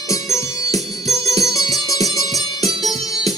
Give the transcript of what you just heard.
(no speech)